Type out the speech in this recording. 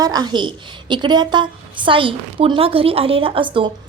आहे. इकडे आता साई पुन्हा घरी आलेला असतो.